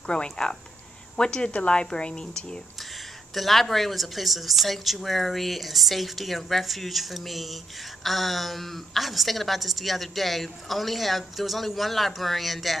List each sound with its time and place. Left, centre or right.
0.0 s speech: left
3.3 s a woman's voice: centre